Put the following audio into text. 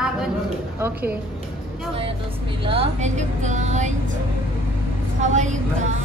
Okay. Hello guys, how are you guys?